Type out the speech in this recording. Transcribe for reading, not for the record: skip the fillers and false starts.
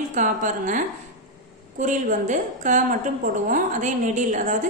கா பாருங்க, குறில் வந்து க மட்டும் போடுவோம். அதே நெடில் அதாவது